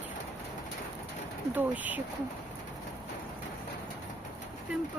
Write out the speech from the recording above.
Дощику.